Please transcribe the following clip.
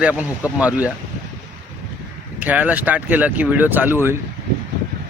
आपण हुकअप मारूया. खेळायला स्टार्ट केलं की व्हिडिओ चालू होईल.